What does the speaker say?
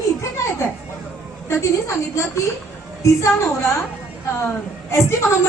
इथे काय येत आहे? तर तिने सांगितलं की तिचा नवरा ST महामंडळ.